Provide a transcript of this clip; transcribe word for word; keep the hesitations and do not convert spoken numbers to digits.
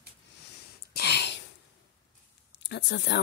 Okay. That's a thousand.